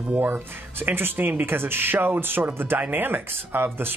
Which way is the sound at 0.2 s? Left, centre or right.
Right.